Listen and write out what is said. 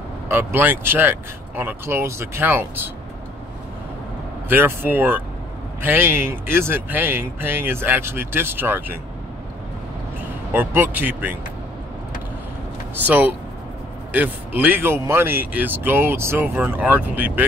A blank check on a closed account. Therefore, paying isn't paying. Paying is actually discharging or bookkeeping. So if legal money is gold, silver, and arguably